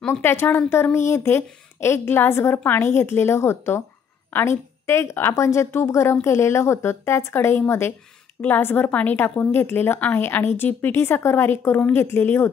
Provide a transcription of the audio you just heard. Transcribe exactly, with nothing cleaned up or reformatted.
मग त्याच्यानंतर मी येथे एक ग्लासभर पाणी घेतलेलं होतं आणि ते आपण जे तूप गरम केलेलं होतं त्याच कढईमध्ये ग्लासभर पाणी टाकून घेतलेलं आहे आणि जी पिठी साखर बारीक करून घेतलेली होती.